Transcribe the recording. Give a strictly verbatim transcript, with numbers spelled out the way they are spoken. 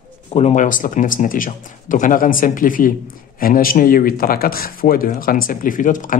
كلهم غيوصلوك لنفس النتيجة. Donc هنا غن simplifier، هنا شنو هي huit؟ راه quatre fois deux، غن simplifier deux تبقى.